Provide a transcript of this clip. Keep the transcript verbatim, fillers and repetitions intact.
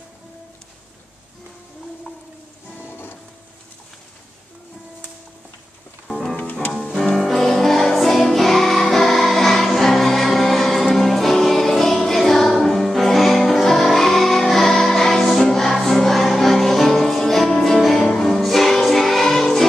We go together like.